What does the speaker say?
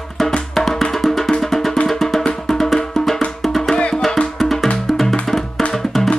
(no speech)